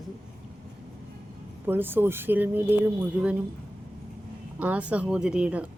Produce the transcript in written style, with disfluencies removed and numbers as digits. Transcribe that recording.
ഇപ്പോൾ സോഷ്യൽ മീഡിയയിൽ മുഴുവനും ആ സഹോദരിയുടെ.